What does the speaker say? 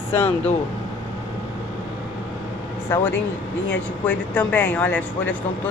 Essa orelhinha de coelho também, olha, as folhas estão todas.